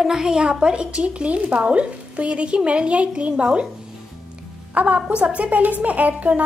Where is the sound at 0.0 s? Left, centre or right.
Centre.